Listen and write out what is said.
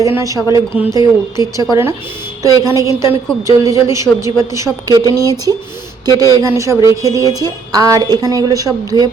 জন্য সকালে ঘুম থেকে উঠতে ইচ্ছা করে না। তো এখানে কিন্তু আমি খুব জলদি জলদি সবজিপাতি সব কেটে নিয়েছি, কেটে এখানে সব রেখে দিয়েছি। আর এখানে এগুলো সব ধুয়ে।